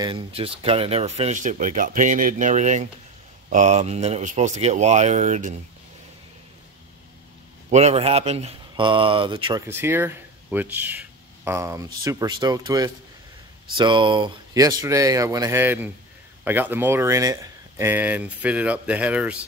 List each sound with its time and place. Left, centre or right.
0.0 s speech: right
7.7 s speech: right; by 19.3 s centre